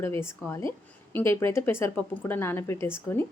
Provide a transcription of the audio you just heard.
వేసుకోవాలి. ఇంకా ఇప్పుడైతే పెసరపప్పు కూడా నానబెట్టేసుకొని.